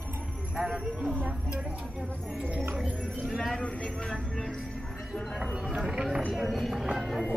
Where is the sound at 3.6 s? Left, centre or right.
Centre.